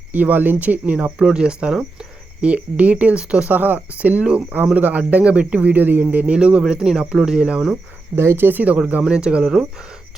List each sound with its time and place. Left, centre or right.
0.1 s speech: right
1.2 s speech: centre
3.5 s speech: right
4.8 s speech: right
6.3 s speech: centre
8.1 s speech: right; by 9.6 s centre